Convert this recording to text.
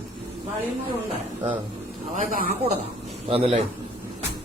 വാളിയന്മാരുണ്ട്. ആ. അവർക്ക് ആ കൂടതാ. ആന്നല്ലേ?